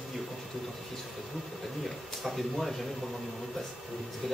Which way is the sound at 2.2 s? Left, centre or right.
Centre.